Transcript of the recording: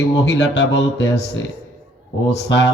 মহিলাটা বলতে আছে, ও।